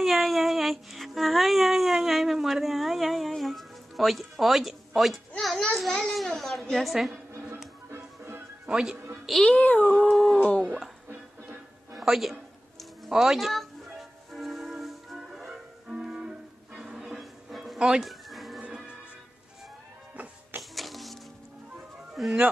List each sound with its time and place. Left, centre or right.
0.0 s music: centre
5.8 s a child's voice: centre
8.6 s speech: centre
9.4 s music: left
10.1 s a child's voice: centre
11.9 s a man's voice: centre
13.1 s music: centre
20.7 s music: centre
22.2 s a child's voice: centre